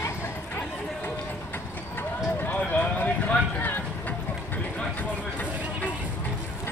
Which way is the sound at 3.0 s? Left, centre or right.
Left.